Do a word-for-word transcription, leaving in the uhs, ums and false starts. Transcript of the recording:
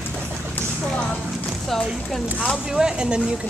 So you can, I'll do it and then you can.